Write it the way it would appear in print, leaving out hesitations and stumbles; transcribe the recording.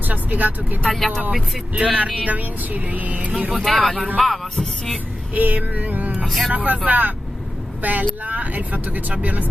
Ci ha spiegato che tagliato a pezzettini. Leonardo da Vinci li non poteva, li rubava, sì. E è una cosa bella è il fatto che ci abbiano